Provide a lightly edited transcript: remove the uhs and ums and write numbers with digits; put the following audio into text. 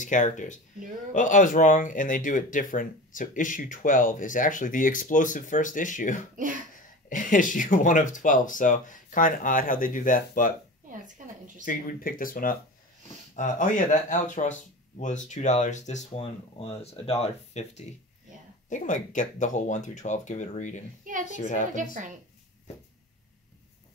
Characters. No. Well, I was wrong, and they do it different. So issue 12 is actually the explosive first issue. Issue 1 of 12. So kind of odd how they do that, but yeah, it's kind of interesting. Figured we'd pick this one up. Oh yeah, that Alex Ross was $2. This one was $1.50. Yeah. I think I might get the whole 1 through 12, give it a read, and see what Yeah, I think it's kind of happens. different.